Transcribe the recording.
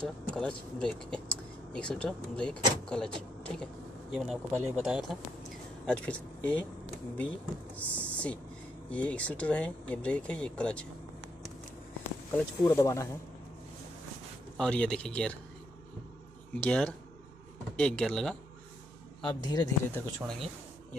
Clutch brake, accelerator brake clutch, ठीक है। ये मैंने आपको पहले ही बताया था। आज फिर ABC, ये एक्सीलेटर है, ये ब्रेक है, ये क्लच है। क्लच पूरा दबाना है। और ये देखिए गियर, गियर एक गियर लगा। आप धीरे धीरे तक छोड़ेंगे। ये।